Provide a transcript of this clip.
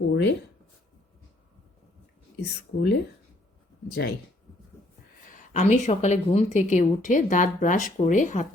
পরে স্কুলে যাই। আমি সকালে ঘুম থেকে উঠে দাঁত ব্রাশ করে হাত।